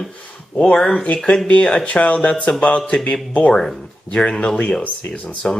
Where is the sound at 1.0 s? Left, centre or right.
Left.